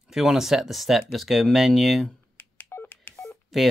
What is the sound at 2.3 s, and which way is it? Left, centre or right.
Telephone dialing, left.